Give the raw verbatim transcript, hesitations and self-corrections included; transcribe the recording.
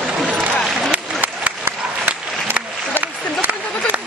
Tak jak z tym do końca, do końca.